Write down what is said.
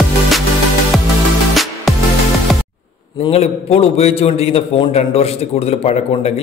നിങ്ങളിപ്പോൾ ഉപയോഗിച്ചുകൊണ്ടിരിക്കുന്ന ഫോൺ 2 വർഷത്തിൽ കൂടുതൽ പഴക്കമുണ്ടെങ്കിൽ.